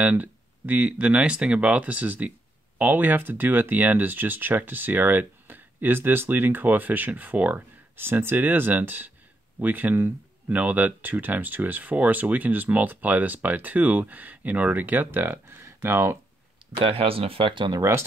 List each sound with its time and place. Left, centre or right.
0.0 s speech: centre
17.5 s speech: right
17.7 s speech: right